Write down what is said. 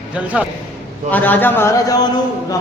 જલસા. આ રાજા મહારાજાઓનું.